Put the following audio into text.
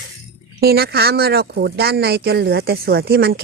นี่นะคะเมื่อเราขูดด้านในจนเหลือแต่ส่วนที่มัน